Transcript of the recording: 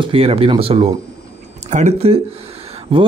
Sphere அப்படின்னு நம்ம சொல்லுவோம். அடுத்து.